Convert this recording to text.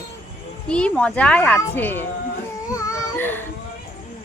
কি মজায় আছে।